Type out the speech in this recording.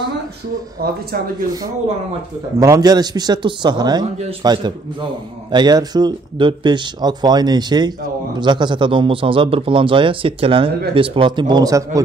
Shu hozir ichkarida ko'rsaman, ularni ham aytib o'taman. Birom kelishib ishlatib tutsa, qaytib. Agar shu 4-5 akfa ayna eshik zakaz etadigan bo'lsangiz, bir plan joyi setkalarni бесплатный bonus etib qo'yib.